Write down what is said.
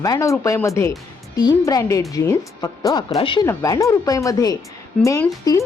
99 रुपयेमध्ये. तीन branded jeans फक्त 1199 रुपयेमध्ये. Men's तीन.